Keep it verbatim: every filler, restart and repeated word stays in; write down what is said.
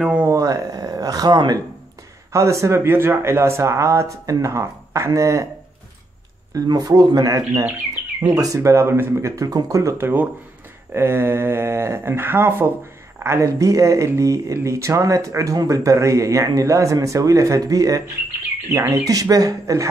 خامل. هذا السبب يرجع إلى ساعات النهار. إحنا المفروض من عندنا مو بس البلابل، مثل ما قلت لكم كل الطيور، آه نحافظ على البيئة اللي اللي كانت عندهم بالبرية. يعني لازم نسوي له فد بيئة يعني تشبه.